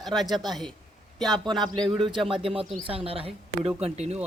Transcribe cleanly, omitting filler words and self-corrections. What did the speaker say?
राज्यात आहे ते आपण आपल्या व्हिडिओच्या माध्यमातून सांगणार आहे. Video continue.